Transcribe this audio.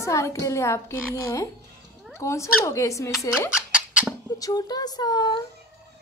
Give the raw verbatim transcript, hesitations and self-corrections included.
सारे करेले आपके लिए हैं, कौन सा लोगे इसमें से? ये छोटा सा।